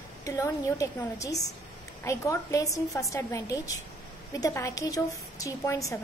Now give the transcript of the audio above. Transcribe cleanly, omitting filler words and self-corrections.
To learn new technologies. I got placed in First Advantage with a package of 3.7.